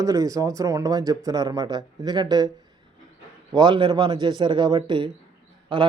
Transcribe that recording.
ఈ సంవత్సరం ఉండమని చెప్తున్నారన్నమాట. ఎందుకంటే వాల్ నిర్మాణం చేశారు కాబట్టి అలా.